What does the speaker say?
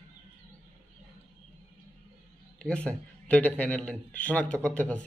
ঠিক আছে, তো এটা ফ্যানের লাইন শনাক্ত করতে পারছি।